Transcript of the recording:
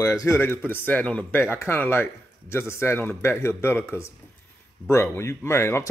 Whereas here, they just put a satin on the back. I kind of like just a satin on the back here better because, bruh, when you, man, I'm